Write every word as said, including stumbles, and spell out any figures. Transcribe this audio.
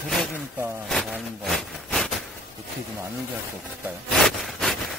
데려주니까 더 하는 것 같아요. 어떻게 좀 안 울게 할 수 없을까요?